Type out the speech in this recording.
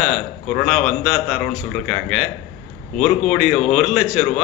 Corona வந்தா தரோன்னு சொல்லிருக்காங்க. 1 கோடி 1 லட்சம் ரூபா.